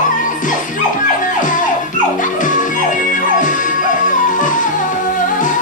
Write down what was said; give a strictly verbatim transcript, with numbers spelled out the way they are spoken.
Just wanna have. That's all they really want.